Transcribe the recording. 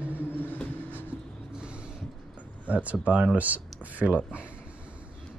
That's a boneless fillet.